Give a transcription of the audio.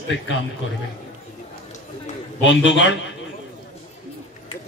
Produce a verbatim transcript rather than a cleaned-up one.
କାମ କରିବେ। ବନ୍ଧୁଗଣ।